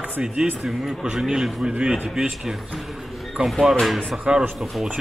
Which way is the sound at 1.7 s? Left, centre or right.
Centre.